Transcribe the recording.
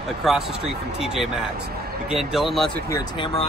Across the street from TJ Maxx. Again, Dylan Lunsford here at Tameron